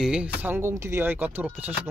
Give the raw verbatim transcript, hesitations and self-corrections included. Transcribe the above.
삼십 티디아이 콰트로 폐차 시동.